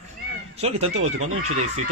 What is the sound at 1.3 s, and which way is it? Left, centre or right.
Speech, right.